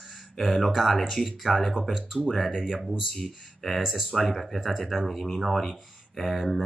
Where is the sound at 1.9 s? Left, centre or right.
Centre.